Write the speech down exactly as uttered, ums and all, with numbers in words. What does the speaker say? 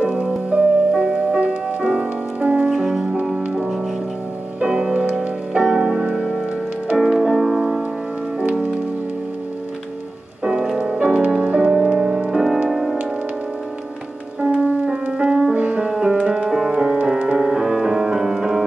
(no speech)